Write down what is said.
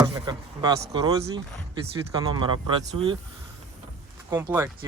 Без корозії, підсвітка номера працює. В комплекті.